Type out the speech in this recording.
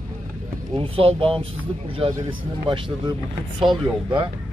Ulusal bağımsızlık mücadelesinin başladığı bu kutsal yolda.